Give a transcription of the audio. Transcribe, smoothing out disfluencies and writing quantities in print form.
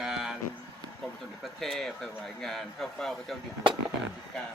งานกรมสมเด็จพระเทพถวายงานเข้าเฝ้าพระเจ้าอยู่หัวรัชกาลที่